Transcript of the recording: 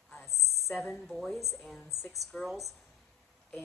7 boys and 6 girls.